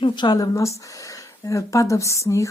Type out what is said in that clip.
Включали, в нас падав сніг.